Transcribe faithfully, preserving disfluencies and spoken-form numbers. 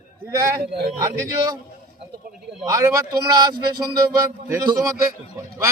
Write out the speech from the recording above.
ঠিক আছে, আর কিছু? আর এবার তোমরা আসবে সন্ধ্যে পুজোর সময়তে।